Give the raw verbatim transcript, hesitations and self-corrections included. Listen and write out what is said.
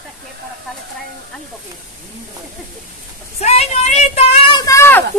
Que para acá le traen algo. ¡Señorita Alma!